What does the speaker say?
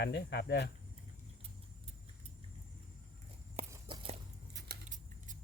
กันเด้อครับเด้อ